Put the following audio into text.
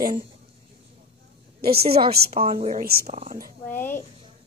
This is our spawn where we spawned. Wait.